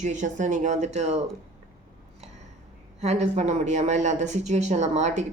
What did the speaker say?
சுச்சுவேஷன்ஸில் நீங்கள் வந்துட்டு ஹேண்டில் பண்ண முடியாமல், இல்லை அந்த சுச்சுவேஷனில் மாட்டிக்கிட்டு.